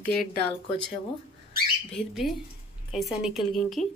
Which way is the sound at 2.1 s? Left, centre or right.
Centre.